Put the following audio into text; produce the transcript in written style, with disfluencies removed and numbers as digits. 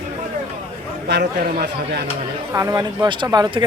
12-13 মাস হবে আনুমানিক। আনুমানিক বয়সটা 12 থেকে।